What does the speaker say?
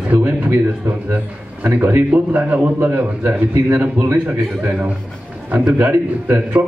छेउमै पुगे जस्तो हुन्छ। अनि घरि ओत लागा ओत लगा भन्छ, हामी तिनजना बोल्नै सकेको छैनौँ। अनि त्यो गाडी ट्रक।